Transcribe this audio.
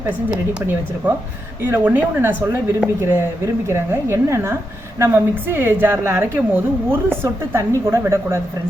பிசைஞ்சு ரெடி பண்ணி வச்சுருக்கோம். இதில் ஒன்றே ஒன்று நான் சொல்ல விரும்பிக்கிறேங்க. என்னென்னா, நம்ம மிக்ஸி ஜாரில் அரைக்கும் போது ஒரு சொட்டு தண்ணி கூட விடக்கூடாது ஃப்ரெண்ட்ஸ்.